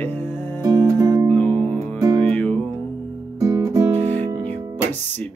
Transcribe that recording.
Не по себе.